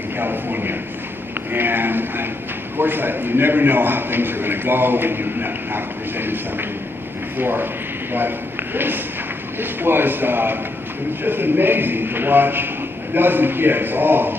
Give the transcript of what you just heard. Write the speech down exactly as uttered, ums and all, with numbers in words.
In California. And I, of course, I, you never know how things are gonna go when you've not, not presented something before. But this, this was, uh, it was just amazing to watch a dozen kids all.